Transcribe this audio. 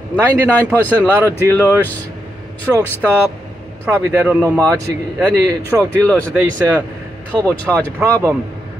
99% a lot of dealers, truck stop, probably they don't know much. Any truck dealers, they say turbocharge problem.